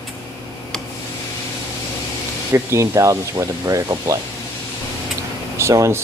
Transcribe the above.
15 thousandths worth of vertical play. So in